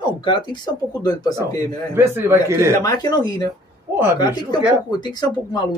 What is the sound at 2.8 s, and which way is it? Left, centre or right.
Speech, centre.